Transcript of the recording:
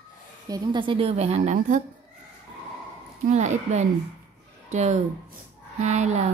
Giờ chúng ta sẽ đưa về hằng đẳng thức. Nó là x bình trừ 2 lần.